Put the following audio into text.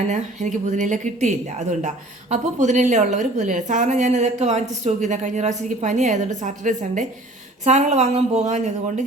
എനിക്ക് പുതിനയില കിട്ടിയില്ല, അതുകൊണ്ടാണ്. അപ്പോൾ പുതിനയില ഉള്ളവർ പുതിനയില. സാധാരണ ഞാനിതൊക്കെ വാങ്ങിച്ച് സ്റ്റോക്ക് ചെയ്താൽ കഴിഞ്ഞ പ്രാവശ്യം എനിക്ക് പനിയായതുകൊണ്ട് സാറ്റർഡേ സൺഡേ സാധനങ്ങൾ വാങ്ങാൻ പോകാഞ്ഞത് കൊണ്ട്.